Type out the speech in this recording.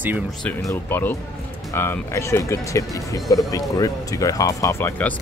Seaweed soup in a little bottle. Actually a good tip if you've got a big group to go half-half like us.